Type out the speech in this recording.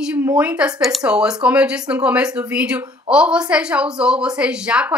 De muitas pessoas, como eu disse no começo do vídeo, ou você já usou, você já